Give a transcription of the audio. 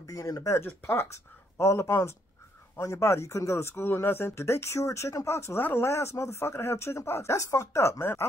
Being in the back, just pox all up on your body. You couldn't go to school or nothing. Did they cure chicken pox? Was I the last motherfucker to have chicken pox? That's fucked up, man.